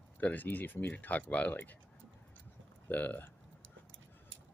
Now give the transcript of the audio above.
That is easy for me to talk about, like the